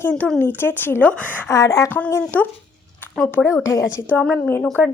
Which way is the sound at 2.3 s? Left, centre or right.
Left.